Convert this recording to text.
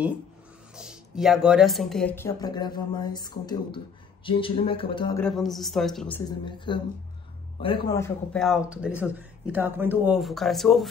E agora eu sentei aqui, ó, pra gravar mais conteúdo. Gente, olha a minha cama. Eu tava gravando os stories pra vocês na minha cama. Olha como ela fica com o pé alto, delicioso. E tava comendo ovo, cara. Se o ovo